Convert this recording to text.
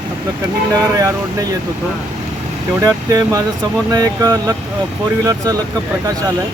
आपलं कर्णिकनगर या रोडने येत होतो. तेवढ्यात ते माझ्यासमोरनं एक फोर व्हीलरचं लक्क प्रकाश आलं.